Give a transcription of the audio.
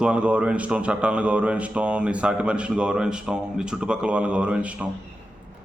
వాళ్ళని గౌరవించడం, చట్టాలను గౌరవించడం, నీ సాటి మనిషిని గౌరవించడం, నీ చుట్టుపక్కల వాళ్ళని గౌరవించడం.